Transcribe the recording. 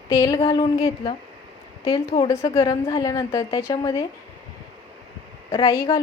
तेल घालून घेतलं. तेल थोडंसं गरम झाल्यानंतर त्याच्यामध्ये राई घालून.